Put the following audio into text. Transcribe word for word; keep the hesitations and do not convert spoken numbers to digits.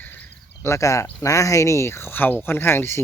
แล้วก็นาไฮ่นี่ข้าวค่อนข้างที่สิ